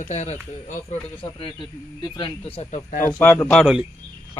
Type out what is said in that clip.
Tyre off road separate different set of tyre. ಪಾಡೊಲಿ.